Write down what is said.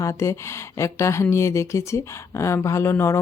হাতে একটা নিয়ে দেখেছি, ভালো নরম।